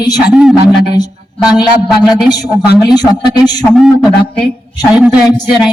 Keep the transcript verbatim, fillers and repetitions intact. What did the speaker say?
স্বাধীন বাংলাদেশ। বাংলা, বাংলাদেশ ও বাঙালি সত্তাকে সমুন্নত রাখতে স্বাধীনতা।